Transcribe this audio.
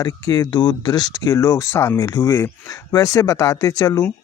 के दूर दृष्टि के लोग शामिल हुए। वैसे बताते चलूं।